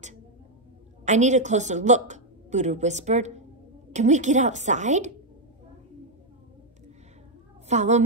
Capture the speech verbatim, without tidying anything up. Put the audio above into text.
I need a closer look, Booter whispered. Can we get outside? Follow